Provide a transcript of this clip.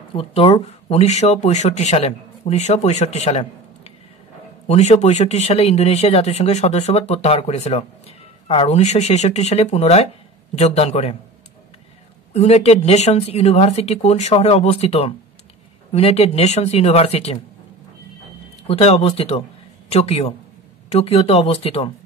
উত্তর 1965 সালে। 1965 সালে। 1965 সালে ইন্দোনেশিয়া জাতিসংঘের সদস্যপদ প্রত্যাহার করেছিল আর 1966 সালে পুনরায় যোগদান করে। United Nations university কোন শহরে অবস্থিত? United Nations university কোথায় অবস্থিত? টোকিও। টোকিওতে অবস্থিত।